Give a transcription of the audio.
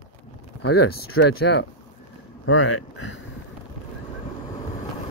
I gotta stretch out. All right.